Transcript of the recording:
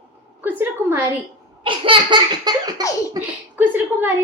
కుసురకుమారి. కుసురకుమారి.